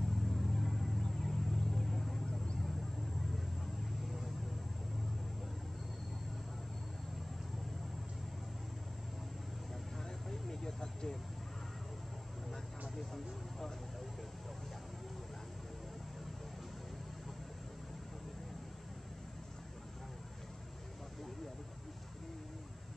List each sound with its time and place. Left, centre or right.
0.0 s vehicle: centre
10.3 s a sound: centre
13.1 s vehicle: centre